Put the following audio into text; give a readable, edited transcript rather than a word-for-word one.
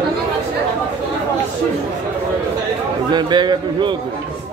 O Zemberg vai pro jogo.